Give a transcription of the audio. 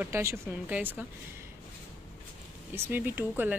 दुपट्टा chiffon का है इसका। इसमें भी 2 कलर।